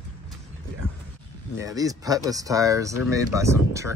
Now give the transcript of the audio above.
Yeah, these Petless tires, they're made by some